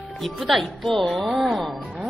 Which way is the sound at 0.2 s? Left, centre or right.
Centre.